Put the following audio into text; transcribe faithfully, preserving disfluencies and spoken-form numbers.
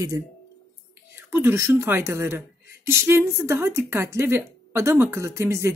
Edin. Bu duruşun faydaları: Dişlerinizi daha dikkatli ve adamakıllı temizlediğiniz.